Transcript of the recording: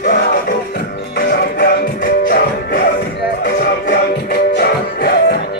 Champion, champion, champion, champion.